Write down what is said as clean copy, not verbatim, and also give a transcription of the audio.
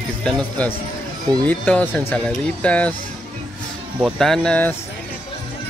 Aquí están nuestros juguitos, ensaladitas, botanas.